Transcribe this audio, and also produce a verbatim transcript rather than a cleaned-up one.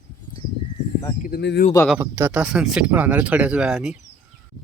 बाकी तुम्ही व्ह्यू बघा फक्त. आता सनसेट पण होणार आहे थोड्याच वेळाने.